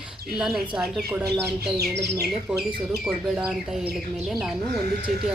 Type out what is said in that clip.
ಇಲ್ಲ, ನಾನು ಸ್ಯಾಲ್ರಿ ಕೊಡಲ್ಲ ಅಂತ ಹೇಳಿದ್ಮೇಲೆ ಪೊಲೀಸರು ಕೊಡಬೇಡ ಅಂತ ಹೇಳಿದ್ಮೇಲೆ ನಾನು ಒಂದು ಚೀಟಿ.